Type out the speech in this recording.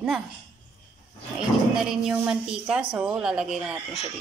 Na. Mainit na rin yung mantika, so lalagay na natin siya dito.